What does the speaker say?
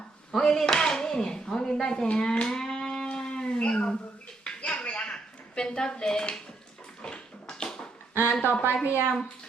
ของเอลินได้นี่เนี่ยของเอลินได้จ้า เป็นแท็บเล็ต อ่านต่อไปพยายาม